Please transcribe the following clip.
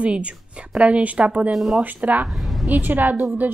Vídeo, pra gente tá podendo mostrar e tirar a dúvida.